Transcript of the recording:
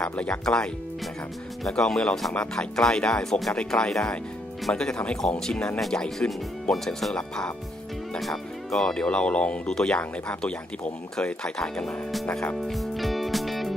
ระยะใกล้นะครับ แล้วก็เมื่อเราสามารถถ่ายใกล้ได้โฟกัสได้ใกล้ได้ มันก็จะทำให้ของชิ้นนั้นใหญ่ขึ้นบนเซ็นเซอร์รับภาพ นะครับ ก็เดี๋ยวเราลองดูตัวอย่างในภาพตัวอย่างที่ผมเคยถ่ายกันมานะครับ